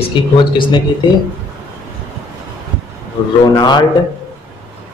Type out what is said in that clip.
इसकी खोज किसने की थी? रोनाल्ड।